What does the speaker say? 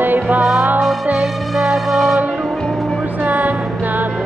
They vowed they'd never lose another.